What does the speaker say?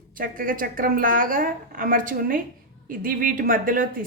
చక్కగా చక్రంలాగా అమర్చి ఉన్నాయి. ఇది వీటి మధ్యలో.